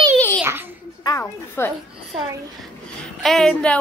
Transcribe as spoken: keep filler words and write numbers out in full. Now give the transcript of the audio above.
Ow, foot. Oh, sorry. And uh,